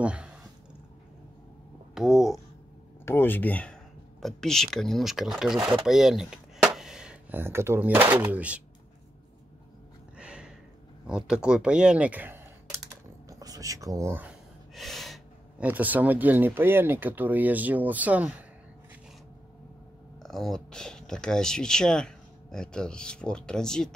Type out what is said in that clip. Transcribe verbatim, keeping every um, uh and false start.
По просьбе подписчиков немножко расскажу про паяльник, которым я пользуюсь. Вот такой паяльник. Кусочек его. Это самодельный паяльник, который я сделал сам. Вот такая свеча. Это Ford Transit.